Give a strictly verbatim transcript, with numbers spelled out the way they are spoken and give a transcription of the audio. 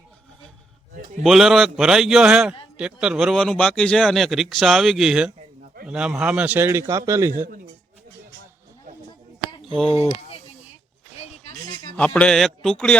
Bolero એક ભરાઈ ગયો છે, ટ્રેક્ટર ભરવાનું બાકી છે અને એક રિક્ષા આવી ગઈ છે અને આમ સામે શેરડી કાપેલી છે. તો આપણે એક ટુકડી.